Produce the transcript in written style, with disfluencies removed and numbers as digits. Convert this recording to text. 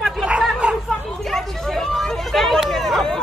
Up your back, you fucking video this shit. Thank you.